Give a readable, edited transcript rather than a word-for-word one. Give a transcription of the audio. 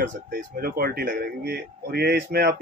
कर सकते हैं इसमें जो क्वालिटी लग रहा है, क्योंकि और ये इसमें आप।